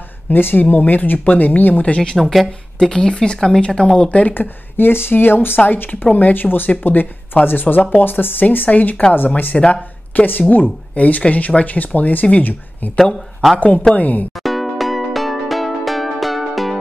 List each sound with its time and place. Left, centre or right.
0.3 s speech: left
2.1 s speech: centre
2.9 s speech: centre
4.3 s speech: left
9.5 s speech: centre
10.1 s speech: left
13.9 s speech: left
14.3 s music: centre